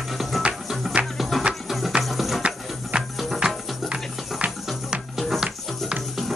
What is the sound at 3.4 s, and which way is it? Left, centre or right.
Music, right.